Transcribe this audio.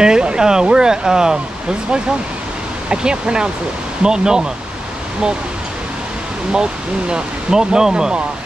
We're at, what's this place called? I can't pronounce it. Multnomah. Multnomah.